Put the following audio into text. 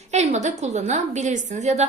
Elma da kullanabilirsiniz ya da